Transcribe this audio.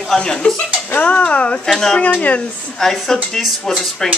Onions. Oh, so spring onions. I thought this was a spring.